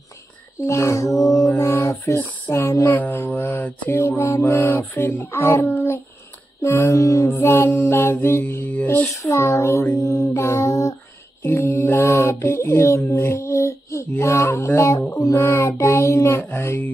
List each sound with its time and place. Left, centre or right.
0.7 s child singing: left
2.5 s speech: left
3.0 s mantra: left
6.6 s child singing: left
7.2 s music: left
9.1 s child singing: left
10.0 s music: left
11.4 s mantra: left
14.1 s child singing: left